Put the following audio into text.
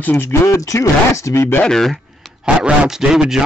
Johnson's good. 2 has to be better. Hot Routes, David Johnson.